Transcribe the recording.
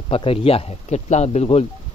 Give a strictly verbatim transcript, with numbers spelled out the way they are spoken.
पकड़िया है, कितना बिल्कुल।